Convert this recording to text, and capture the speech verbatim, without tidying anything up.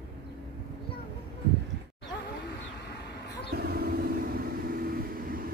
(no speech)